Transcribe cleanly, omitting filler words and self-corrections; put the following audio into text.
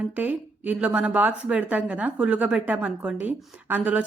అంటే దీంట్లో మనం బాక్స్ పెడతాం కదా, ఫుల్గా పెట్టామనుకోండి అందులో.